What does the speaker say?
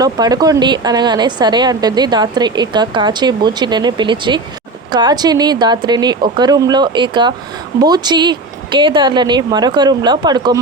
పడుకోండి అనగానే సరే అంటుంది దాత్రి. ఇక కాచి బూచిని పిలిచి కాచిని దాత్రిని ఒక రూమ్లో, ఇక బూచి కేదార్లని మరొక రూమ్లో పడుకో.